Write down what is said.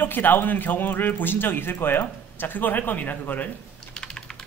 이렇게 나오는 경우를 보신 적이 있을 거예요. 자, 그걸 할 겁니다. 그거를.